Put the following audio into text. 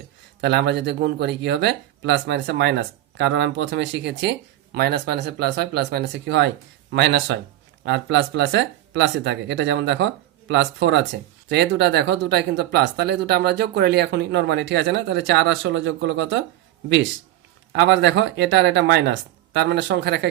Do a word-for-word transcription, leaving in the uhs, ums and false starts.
তাহলে আমরা যদি গুণ করি কি হবে? প্লাস মাইনাসে মাইনাস, কারণ আমি প্রথমে শিখেছি মাইনাস মাইনাসে প্লাস হয়, প্লাস মাইনাসে কি হয়? মাইনাস হয়, আর প্লাস প্লাসে প্লাসই থাকে। এটা যেমন দেখো প্লাস ফোর আছে, তো এই দুটা দেখো দুটাই কিন্তু প্লাস, তাহলে এই দুটো আমরা যোগ করে নিই এখনই নর্মালি, ঠিক আছে না? তাহলে চার আর ষোলো যোগ করলে কত? বিশ। আবার দেখো এটা আর এটা মাইনাস, তার মানে সংখ্যা রেখা।